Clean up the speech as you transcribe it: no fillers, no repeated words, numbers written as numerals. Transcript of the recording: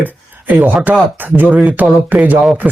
এই হঠাৎ জরুরি তলব পেয়ে যাওয়া।